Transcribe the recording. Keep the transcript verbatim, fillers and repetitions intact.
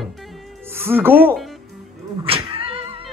すごっ。